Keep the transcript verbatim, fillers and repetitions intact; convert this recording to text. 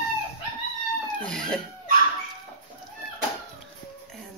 And